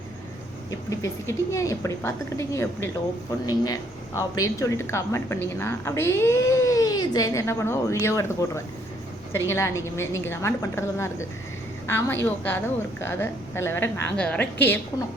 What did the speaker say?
எப்படி பேசிக்கிட்டீங்க, எப்படி பார்த்துக்கிட்டீங்க, எப்படி லவ் பண்ணீங்க அப்படின்னு சொல்லிட்டு கமெண்ட் பண்ணிங்கன்னா அப்படியே ஜெயந்தி என்ன பண்ணுவோம், வீடியோவை எடுத்து போட்டுருவேன். சரிங்களா? நீங்கள் கமெண்ட் பண்ணுறதுல தான் இருக்குது. ஆமாம், இவ கதை ஒரு கதை, அதில் வேறு நாங்கள் வேறு கேட்கணும்.